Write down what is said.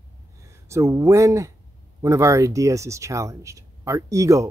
So when one of our ideas is challenged, our ego